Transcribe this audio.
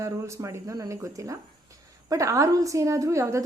Rules ಮಾಡಿದ್ನೋ ನನಗೆ ಗೊತ್ತಿಲ್ಲ. But ಆ ರೂಲ್ಸ್ ಏನಾದರೂ ಯಾವುದಾದ್ರೂ.